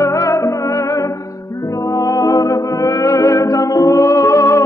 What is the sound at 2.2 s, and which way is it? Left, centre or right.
Music, left.